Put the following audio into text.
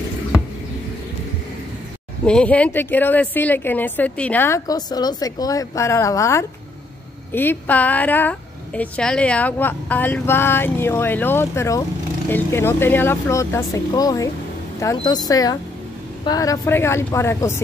Mi gente, quiero decirle que en ese tinaco solo se coge para lavar y para echarle agua al baño. El otro, el que no tenía la flota, se coge, tanto sea para fregar y para cocinar.